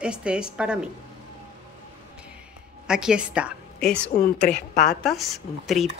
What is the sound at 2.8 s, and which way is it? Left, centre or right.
A woman's voice, centre.